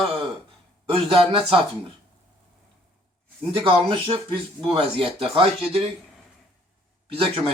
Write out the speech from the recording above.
Özlərinə çatmır. İndi qalmışıq biz bu vəziyyətdə. Xahiş edirik bizə kömək.